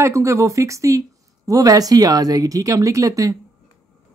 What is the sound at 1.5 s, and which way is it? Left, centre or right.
Speech, right.